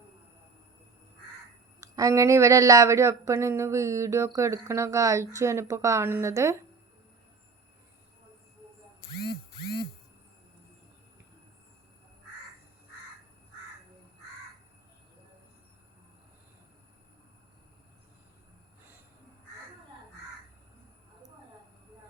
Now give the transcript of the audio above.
അങ്ങനെ ഇവരെല്ലാവരും ഒപ്പം നിന്ന് വീഡിയോ ഒക്കെ എടുക്കണ കാഴ്ചയാണ് ഇപ്പോൾ കാണുന്നത്.